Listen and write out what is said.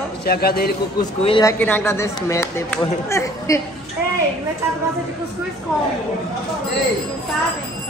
Se agradar ele com cuscuz, ele vai querer um agradecimento depois. Ei, o mercado gosta de cuscuz como? Ei. Não sabe?